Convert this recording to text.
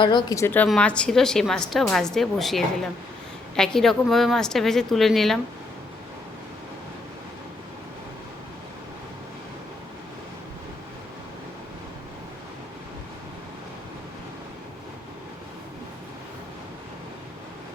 আরও কিছুটা মাছ ছিল, সেই মাছটা ভাজতে বসিয়ে দিলাম। একই রকমভাবে মাছটা ভেজে তুলে নিলাম।